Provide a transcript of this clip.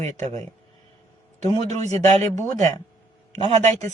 Ви. Тому, друзі, далі буде. Нагадайте.